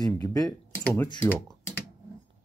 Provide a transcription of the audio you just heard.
Gibi sonuç yok.